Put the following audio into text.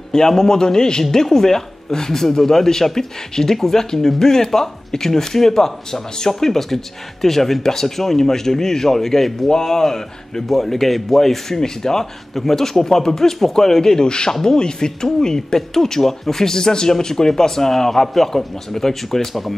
Et à un moment donné, j'ai découvert, dans un des chapitres, j'ai découvert qu'il ne buvait pas et qu'il ne fumait pas. Ça m'a surpris parce que tu sais, j'avais une perception, une image de lui, genre le gars il boit, le gars il boit, il fume, etc. Donc maintenant je comprends un peu plus pourquoi le gars il est au charbon, il fait tout, il pète tout, tu vois. Donc 50 Cent, si jamais tu ne connais pas, c'est un rappeur comme... Bon, ça m'étonnerait que tu le connaisses pas quand même.